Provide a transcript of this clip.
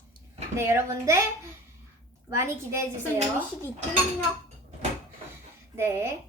네, 여러분들 많이 기대해 주세요. 음식이 있구만요. 네.